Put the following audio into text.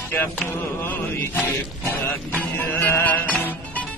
Κι αυτό είχε καρδιά.